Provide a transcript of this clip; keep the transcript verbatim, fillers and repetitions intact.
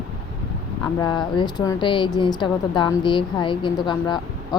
আমরা রেস্টুরেন্টে এই জিনিসটা কত দাম দিয়ে খাই, কিন্তু আমরা।